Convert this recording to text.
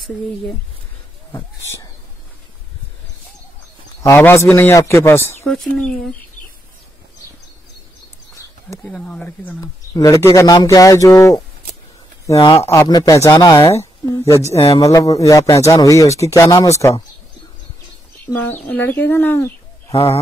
यही है। अच्छा, आवास भी नहीं है आपके पास? कुछ नहीं है। लड़के का नाम क्या है जो यहाँ आपने पहचाना है या मतलब या पहचान हुई है उसकी, क्या नाम है उसका? लड़के का नाम? हाँ।